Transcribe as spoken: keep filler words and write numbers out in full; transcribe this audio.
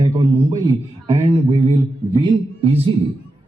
On Mumbai and we will win easily.